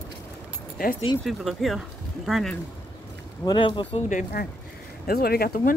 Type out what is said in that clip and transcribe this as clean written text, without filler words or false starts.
That's these people up here burning whatever food they burn. That's why they got the window.